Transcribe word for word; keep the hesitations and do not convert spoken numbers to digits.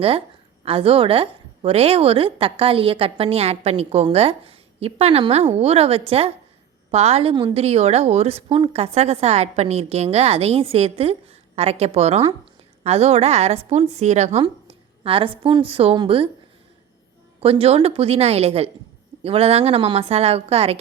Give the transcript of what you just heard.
அதோட ஒரே ஒரு தக்காளியை கட் பண்ணி ஆட் பண்ணிக்கோங்க. இப்போ நம்ம ஊற வச்ச பால் முந்திரியோட ஒரு ஸ்பூன் கசகசா ஆட் பண்ணியிருக்கேங்க. அதையும் சேர்த்து அரைக்க போகிறோம். அதோட அரை ஸ்பூன் சீரகம், அரை ஸ்பூன் சோம்பு, கொஞ்சோண்டு புதினா இலைகள். இவ்வளோதாங்க நம்ம மசாலாவுக்கு அரைக்க.